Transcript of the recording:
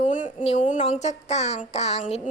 นิ้วน้องจะกลางกลางนิด